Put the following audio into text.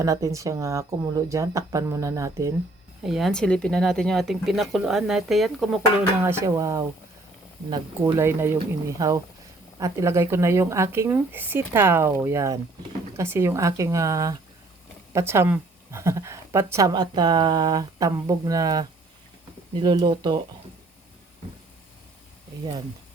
Natin siyang kumulo dyan. Takpan muna natin. Ayan, silipin na natin yung ating pinakuluan natin. Ayan, kumukulo na nga siya. Wow. Nagkulay na yung inihaw. At ilagay ko na yung aking sitaw. Yan. Kasi yung aking patsam at tambog na niluluto. Ayan.